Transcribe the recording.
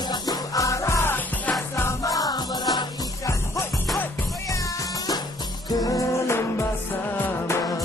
Satu arah, kita sama meraikan. Ke lembah sama.